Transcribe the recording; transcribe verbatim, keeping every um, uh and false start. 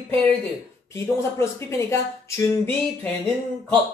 Prepared, be동사 플러스 피피니까 준비되는 것.